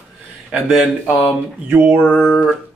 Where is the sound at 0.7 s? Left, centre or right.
Centre.